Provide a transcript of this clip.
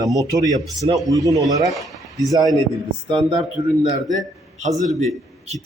Motor yapısına uygun olarak dizayn edildi. Standart ürünlerde hazır bir kit.